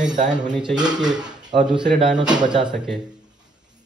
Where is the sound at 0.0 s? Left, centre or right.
Right.